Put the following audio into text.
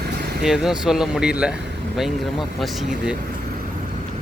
எதுவும் சொல்ல முடியல, பயங்கரமாக பசிக்குது.